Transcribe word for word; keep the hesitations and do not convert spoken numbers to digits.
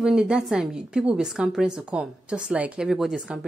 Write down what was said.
Even at that time, you, people will be scampering to come, just like everybody is scampering.